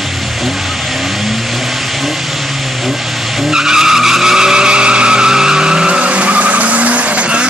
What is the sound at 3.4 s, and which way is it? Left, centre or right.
Vehicle, centre.